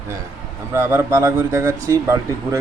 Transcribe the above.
হ্যাঁ, আমরা আবার বালা করে দেখাচ্ছি, বালতি ঘুরে।